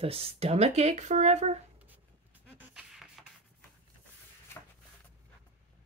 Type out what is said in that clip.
The stomach ache forever?